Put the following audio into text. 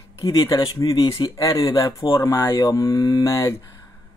Kivételes művészi erővel formálja meg.